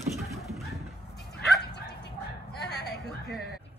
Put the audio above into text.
Good girl.